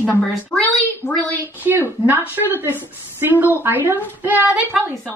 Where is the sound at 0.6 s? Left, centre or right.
Centre.